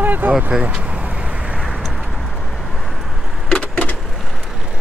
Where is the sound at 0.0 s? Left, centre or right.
Right.